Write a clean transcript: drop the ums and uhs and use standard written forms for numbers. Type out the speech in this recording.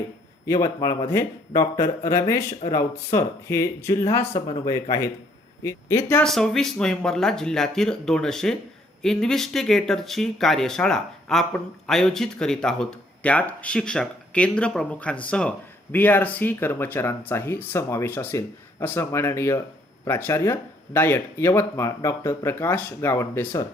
यवतमाळमध्ये doctor Ramesh Raut sir हे जिल्हा समन्वयक आहेत. येत्या 26 नोव्हेंबरला जिल्ह्यातील 200 इन्व्हेस्टिगेटरची कार्यशाळा आपण आयोजित करीत आहोत. त्यात शिक्षक, केंद्र प्रमुखांसह BRC कर्मचाऱ्यांचाही समावेश असेल, असं माननीय प्राचार्य, diet Yavatmal, doctor Prakash Gawande sir.